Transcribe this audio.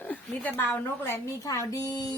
มีแต่บ่าวนกแหละมีข่าวดี